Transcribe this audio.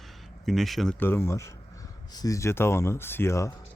Güneş yanıklarım var. Sizce tavanı siyah.